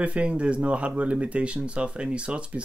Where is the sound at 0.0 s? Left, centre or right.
Right.